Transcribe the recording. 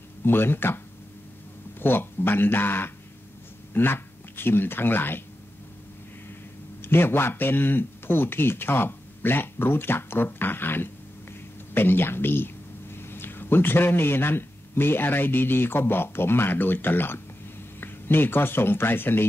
เหมือนกับ พวกบรรดา นักชิมทั้งหลาย เรียกว่าเป็นผู้ที่ชอบและรู้จักรสอาหาร เป็นอย่างดี คุณเชรณีนั้นมีอะไรดีๆก็บอกผมมาโดยตลอด นี่ก็ส่งไปรษณี